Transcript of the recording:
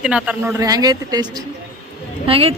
ತಿನ್ನತ್ತಾರ ನೋಡ್ರಿ. ಹೆಂಗೈತಿ ಟೇಸ್ಟ್? ಹೆಂಗೈತಿ?